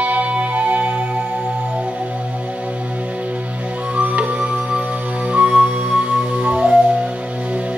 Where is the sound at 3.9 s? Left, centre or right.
Right.